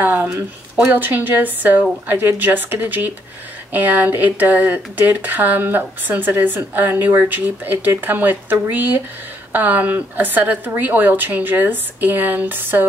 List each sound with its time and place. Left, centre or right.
0.0 s speech: right